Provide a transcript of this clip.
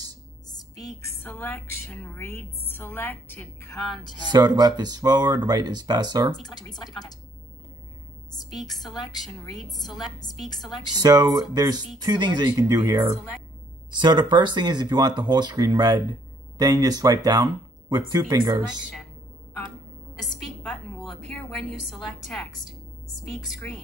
Speak selection, read selected content. So the left is slower, the right is faster. Speak selection, read selected content. Speak selection, read select, speak selection. So there's two things that you can do here. So the first thing is if you want the whole screen read, then you just swipe down with two fingers. Selection. A speak button will appear when you select text. Speak screen.